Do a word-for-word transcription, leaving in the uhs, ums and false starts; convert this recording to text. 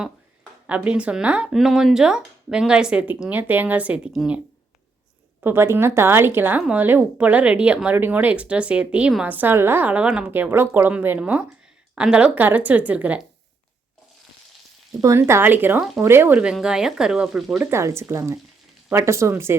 அப்படின்னு சொன்னால் இன்னும் கொஞ்சம் வெங்காயம் சேர்த்திக்கிங்க, தேங்காய் சேர்த்திக்கிங்க. இப்போ பார்த்திங்கன்னா தாளிக்கலாம். முதல்ல உப்பெல்லாம் ரெடியாக மறுபடியும் கூட எக்ஸ்ட்ரா சேர்த்தி மசாலா அளவாக நமக்கு எவ்வளோ குழம்பு வேணுமோ அந்தளவுக்கு கரைச்சி வச்சுருக்கிறேன். இப்போ வந்து தாளிக்கிறோம். ஒரே ஒரு வெங்காயம் கருவேப்பிலை போட்டு தாளிச்சுக்கலாங்க. பட்டை சோம்பு சேர்த்து.